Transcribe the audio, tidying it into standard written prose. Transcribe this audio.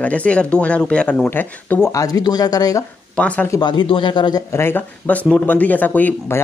जैसे अगर 2000 रुपया का नोट है तो वो आज भी 2000 का रहेगा, 5 साल के बाद भी 2000 का रहेगा। बस नोटबंदी जैसा कोई